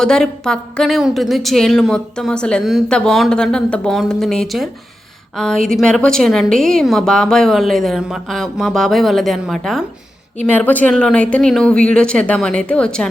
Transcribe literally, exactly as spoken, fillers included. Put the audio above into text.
గోదావరి పక్కనే ఉంటుంది చేన్లు మొత్తం. అసలు ఎంత బాగుంటుంది అంటే అంత బాగుంటుంది నేచర్. ఇది మిరప చేను అండి, మా బాబాయ్ వాళ్ళది మా బాబాయ్ వాళ్ళది అనమాట. ఈ మిరప చేనులోనైతే నేను వీడియో చేద్దామని అయితే వచ్చాను.